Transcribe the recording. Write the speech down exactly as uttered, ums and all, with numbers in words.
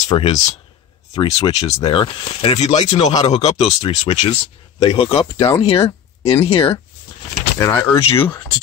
For his three switches there. And if you'd like to know how to hook up those three switches, they hook up down here, in here, and I urge you to